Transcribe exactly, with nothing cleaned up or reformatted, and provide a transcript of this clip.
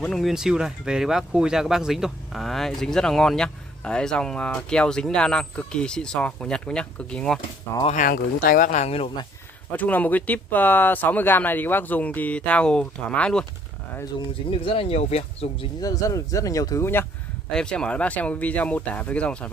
Vẫn là nguyên siêu này, về thì bác khui ra các bác dính thôi. Đấy, dính rất là ngon nhá. Đấy, dòng uh, keo dính đa năng cực kỳ xịn sò của Nhật nhá, cực kỳ ngon. Nó hàng gửi tay bác là nguyên hộp này. Nói chung là một cái tip uh, sáu mươi gam này thì các bác dùng thì tha hồ thoải mái luôn. Đấy, dùng dính được rất là nhiều việc, dùng dính rất rất rất là nhiều thứ nhá. Đây, em sẽ mở cho bác xem một cái video mô tả về cái dòng sản phẩm.